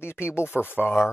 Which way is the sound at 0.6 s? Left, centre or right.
Left.